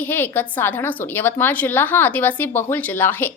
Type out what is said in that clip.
हे एकच साधन असून यवतमाळ जिल्हा हा आदिवासी बहुल जिल्हा आहे.